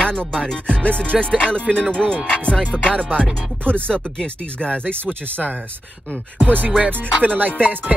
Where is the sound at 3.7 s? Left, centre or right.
Left.